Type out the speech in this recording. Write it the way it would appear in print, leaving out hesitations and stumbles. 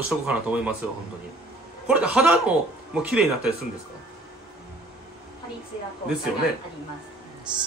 しとこうかなと思いますよ、本当に。これで肌ももう綺麗になったりするんですか？ハリツヤ効果があります。